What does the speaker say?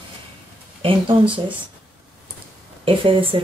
Entonces, f de 0